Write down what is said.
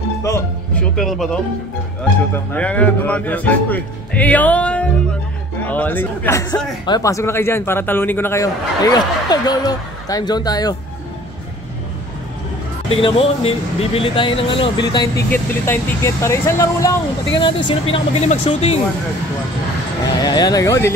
To, shooter na ba to? Ah, shooter na. Kaya nga, dumami assist ko eh. Ayun! Oh, okay, pasok na kayo dyan para talunin ko na kayo. Ayun, go, go. Time zone tayo. Tingnan mo, bibili tayo ng ano, bili tayong ticket, bili tayong ticket. Para isang laro lang. Tingnan natin sino pinakamagaling mag-shooting. 200, 200. Ayan, ayan, ayan, go.